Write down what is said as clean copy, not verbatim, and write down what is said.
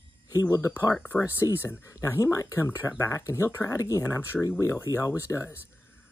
He will depart for a season. Now, he might come back and he'll try it again. I'm sure he will. He always does.